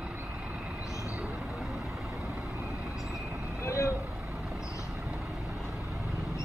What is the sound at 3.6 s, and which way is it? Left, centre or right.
Vehicle, left.